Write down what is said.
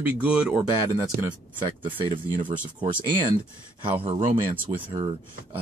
Be good or bad, and that's going to affect the fate of the universe, of course, and how her romance with her